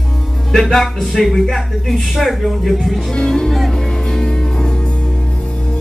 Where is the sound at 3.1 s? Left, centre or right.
Centre.